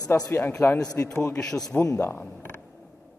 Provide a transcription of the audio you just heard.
Das wie ein kleines liturgisches Wunder an.